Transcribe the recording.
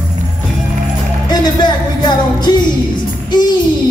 In the back, we got on keys, E.